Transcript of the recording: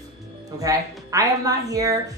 Okay? I am not here.